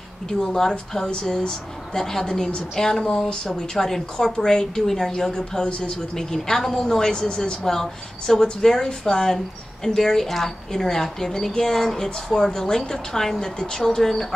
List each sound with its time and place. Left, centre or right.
0.3 s a woman's voice: centre
5.7 s speech: left
6.1 s a woman's voice: centre
7.6 s a woman's voice: centre
12.4 s a woman's voice: centre